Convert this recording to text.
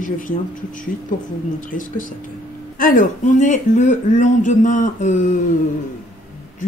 Je viens tout de suite pour vous montrer ce que ça donne. Alors, on est le lendemain du